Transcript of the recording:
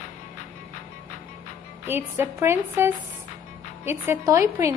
It's a princess. It's a toy princess.